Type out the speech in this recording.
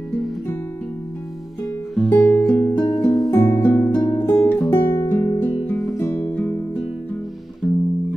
(no speech)